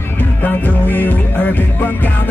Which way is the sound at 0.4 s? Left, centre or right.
Left.